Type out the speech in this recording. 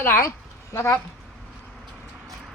หลังนะครับ